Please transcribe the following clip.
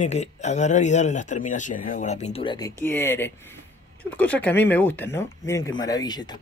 Tiene que agarrar y darle las terminaciones, ¿no? Con la pintura que quiere. Son cosas que a mí me gustan, ¿no? Miren qué maravilla estas.